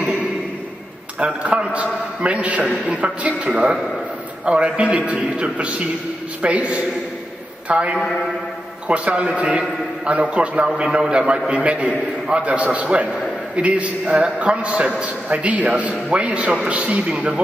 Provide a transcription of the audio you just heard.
And Kant mentioned in particular our ability to perceive space, time, causality, and of course now we know there might be many others as well. It is concepts, ideas, ways of perceiving the